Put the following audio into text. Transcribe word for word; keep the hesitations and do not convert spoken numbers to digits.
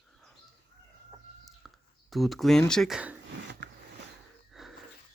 Тут клинчик.